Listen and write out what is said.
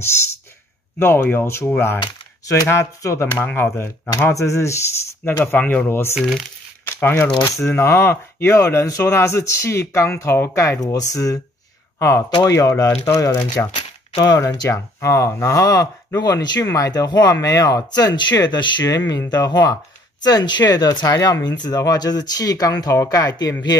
漏油出来，所以它做的蛮好的。然后这是那个防油螺丝，防油螺丝，然后也有人说它是气缸头盖螺丝，哦，都有人讲，都有人讲哦。然后如果你去买的话，没有正确的学名的话，正确的材料名字的话，就是气缸头盖垫片。